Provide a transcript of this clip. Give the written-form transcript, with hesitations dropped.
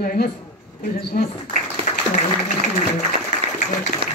ざいます。よろしくお願いします。